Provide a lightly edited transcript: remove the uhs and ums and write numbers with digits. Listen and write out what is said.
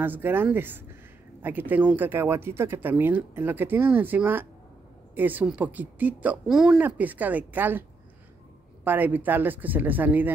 Más grandes. Aquí tengo un cacahuatito que también lo que tienen encima es un poquitito, una pizca de cal para evitarles que se les aniden.